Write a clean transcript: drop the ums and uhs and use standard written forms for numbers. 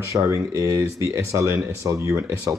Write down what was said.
Showing is the SLN, SLU and SL.